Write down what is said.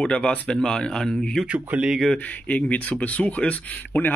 Oder was, wenn mal ein YouTube-Kollege irgendwie zu Besuch ist und er